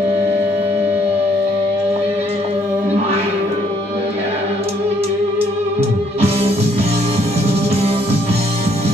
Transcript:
Mind the gap.